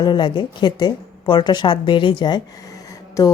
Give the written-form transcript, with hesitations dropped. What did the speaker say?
লাগে খেতে, পরোটার স্বাদ বেড়ে যায়। তো।